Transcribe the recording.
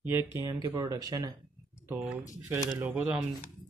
ये KM के production है। तो इसका लोगो तो हम।